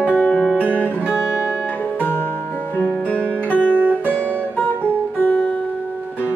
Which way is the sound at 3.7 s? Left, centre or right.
Right.